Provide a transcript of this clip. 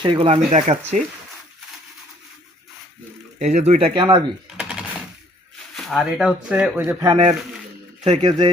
সেইগুলো আমি দেখাচ্ছি। এই যে দুইটা ক্যানাবি, আর এটা হচ্ছে ওই যে ফ্যানের থেকে যে